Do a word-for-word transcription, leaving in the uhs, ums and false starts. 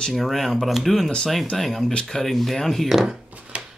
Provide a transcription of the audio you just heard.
Around, but I'm doing the same thing. I'm just cutting down here.